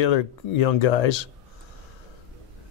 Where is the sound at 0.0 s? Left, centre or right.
Left.